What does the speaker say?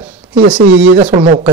هي سيدة الموقف.